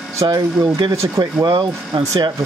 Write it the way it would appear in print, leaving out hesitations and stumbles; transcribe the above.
So we'll give it a quick whirl and see how it